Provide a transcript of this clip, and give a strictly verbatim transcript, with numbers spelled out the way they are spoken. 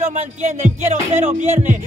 Lo mantienen, quiero cero viernes.